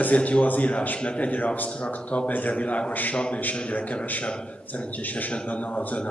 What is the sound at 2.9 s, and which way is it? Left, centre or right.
Speech, left.